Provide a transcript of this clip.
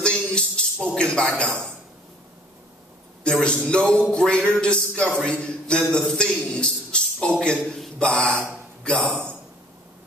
Things spoken by God. There is no greater discovery than the things spoken by God.